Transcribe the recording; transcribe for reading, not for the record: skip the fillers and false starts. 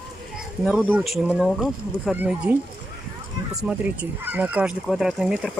Народу очень много, выходной день. Посмотрите, на каждый квадратный метр.